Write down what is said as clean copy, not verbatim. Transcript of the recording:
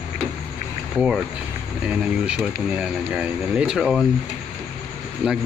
Pork. Ayan ang usual ko nilalagay. Then later on,